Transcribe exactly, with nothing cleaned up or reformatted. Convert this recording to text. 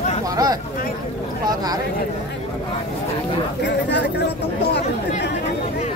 Quả đây. Quả thả đây.